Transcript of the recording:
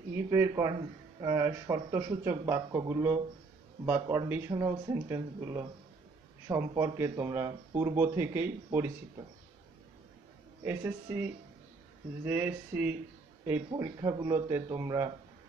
ইফের শর্তসূচক বাক্যগুলো বা কন্ডিশনাল সেন্টেন্সগুলো সম্পর্কে তোমরা পূর্ব থেকেই পরিচিত। এসএসসি, জেএসসি এই পরীক্ষাগুলোতে তোমরা